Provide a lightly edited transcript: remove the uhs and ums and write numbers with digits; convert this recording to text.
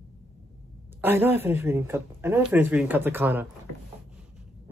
I know I finished reading Katakana.